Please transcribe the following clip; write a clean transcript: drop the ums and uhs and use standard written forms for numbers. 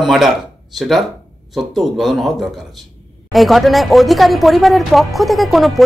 Murder, সেটার সত্য উদ্বোধন হওয়ার দরকার আছে। এই ঘটনায় অধিকারী পরিবারের পক্ষ থেকে কোনো